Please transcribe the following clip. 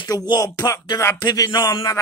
The wall pop, did I pivot? No, I'm not.